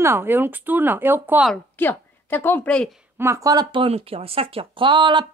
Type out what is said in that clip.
Não, eu não costuro, não. Eu colo. Aqui, ó. Até comprei uma cola pano aqui, ó. Essa aqui, ó. Cola.